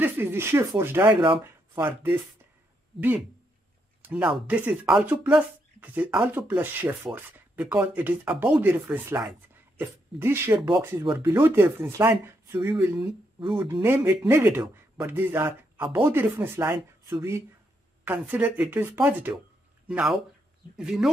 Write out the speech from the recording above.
This is the shear force diagram for this beam. Now this is also plus, this is also plus shear force because it is above the reference lines. If these shear boxes were below the reference line, so we would name it negative, but these are above the reference line, so we consider it as positive. Now we know